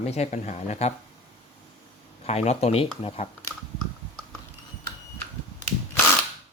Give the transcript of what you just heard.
ไม่ใช่ปัญหานะครับ คลายน็อตตัวนี้นะครับ